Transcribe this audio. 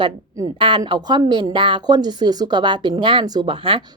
อ่านเอาคอมเมนต์ด่าคนซื่อๆ สูก็ว่าเป็นงานสูบ่ฮะ